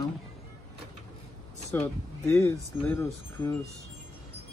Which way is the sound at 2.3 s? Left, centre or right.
Centre.